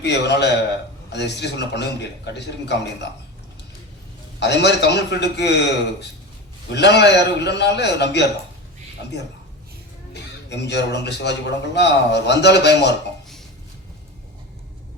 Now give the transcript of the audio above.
அவரால் அந்த ஹிஸ்ட்ரி சொல்ல பண்ணவே முடியல. கடைசி வரைக்கும் காமெடியன் தான். அதே மாதிரி தமிழ் ஃபீல்டுக்கு வில்லனா யாரும் வில்லன்னாலே நம்பியார் தான், நம்பியார் தான். எம்ஜிஆர் படங்கள், சிவாஜி படங்கள்லாம் அவர் வந்தாலே பயமாக இருக்கும்.